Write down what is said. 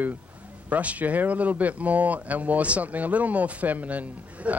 Brushed your hair a little bit more and wore something a little more feminine.